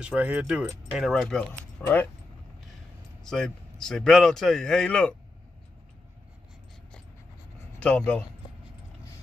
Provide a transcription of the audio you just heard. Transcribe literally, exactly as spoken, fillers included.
This right here do it. Ain't it right, Bella? Right? Say, say Bella will tell you, hey, look. Tell him, Bella.